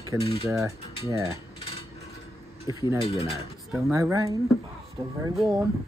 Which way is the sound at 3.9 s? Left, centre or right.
Centre.